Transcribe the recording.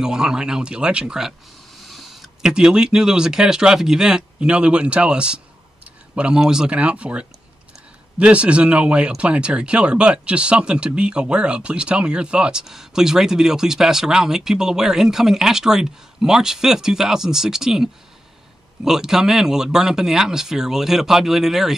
Going on right now with the election crap. If the elite knew there was a catastrophic event, you know they wouldn't tell us. But I'm always looking out for it. This is in no way a planetary killer, but just something to be aware of. Please tell me your thoughts. Please rate the video. Please pass it around. Make people aware. Incoming asteroid, March 5th, 2016. Will it come in? Will it burn up in the atmosphere? Will it hit a populated area?